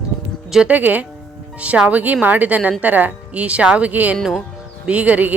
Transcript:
ಜೊತೆಗೆ ಶಾವಿಗೆ ಮಾಡಿದ ನಂತರ ಈ ಶಾವಿಗೆಯನ್ನು ಬೀಗರಿಗೆ.